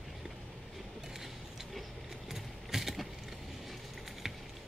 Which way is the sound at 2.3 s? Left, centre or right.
Centre.